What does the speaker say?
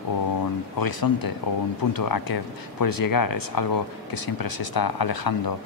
Un horizonte o un punto a que puedes llegar, es algo que siempre se está alejando.